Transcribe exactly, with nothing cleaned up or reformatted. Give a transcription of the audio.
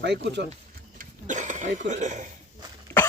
పై కూర్చో, పై కూర్చో.